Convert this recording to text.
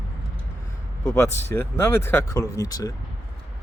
Popatrzcie, nawet hak holowniczy.